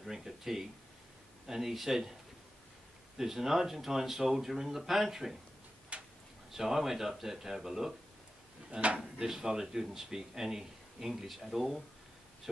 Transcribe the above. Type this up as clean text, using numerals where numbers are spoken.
Drink of tea, and he said, "There's an Argentine soldier in the pantry." So I went up there to have a look, and this fellow didn't speak any English at all.